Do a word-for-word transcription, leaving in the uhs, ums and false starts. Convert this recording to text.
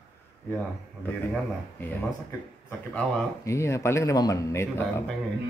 Iya, lebih ringan lah. Iya. Emang sakit sakit awal. Iya, paling lima menit. Udah enteng ya.